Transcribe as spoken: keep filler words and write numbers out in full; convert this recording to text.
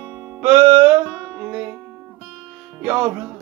Burning. You're a